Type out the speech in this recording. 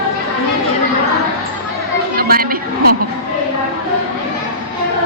ระบายไม่ออก